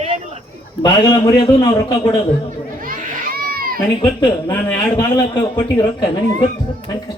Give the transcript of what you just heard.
ಬಾಗಲ ಮುರಿಯೋದು, ನಾವು ರೊಕ್ಕ ಕೊಡೋದು. ನನಗೆ ಗೊತ್ತು. ನಾನು ಎರಡು ಬಾಗಲ ಕೊಟ್ಟಿಗೆ ರೊಕ್ಕ ನನಗೆ ಗೊತ್ತು. ನಂಗೆ.